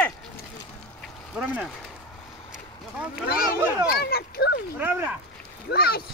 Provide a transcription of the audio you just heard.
برو منه. برو برو.